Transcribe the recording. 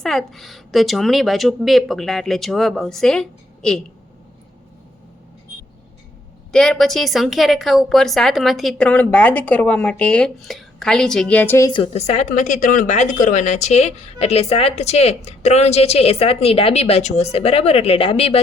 7, તો જમણી બાજુ બે પગલાં, એટલે જવાબ આવશે એ. ત્યાર પછી સંખ્યા રેખા ઉપર 7માંથી 3 બાદ કરવા માટે ખાલી જગ્યા જઈશું. તો 7માંથી 3 બાદ કરવાના છે, એટલે 7 છે, 3 જે છે એ 7ની ડાબી બાજુ હશે, બરાબર? એટલે ડાબી બાજુ.